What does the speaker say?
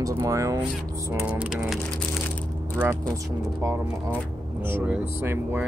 Of my own, so I'm gonna wrap those from the bottom up and show you the same way.